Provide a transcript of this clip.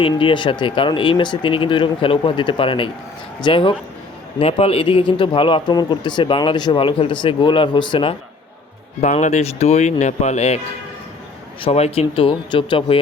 ইন্ডিয়ার সাথে, কারণ এই ম্যাচে তিনি কিন্তু এরকম খেলা উপহার দিতে পারে নাই। যাই হোক, নেপাল এদিকে কিন্তু ভালো আক্রমণ করতেছে, বাংলাদেশও ভালো খেলতেছে, গোল আর হচ্ছে না। বাংলাদেশ 2, নেপাল 1। সবাই কিন্তু চুপচাপ হয়ে।